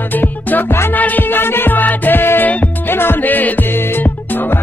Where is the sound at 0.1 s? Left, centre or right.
Left.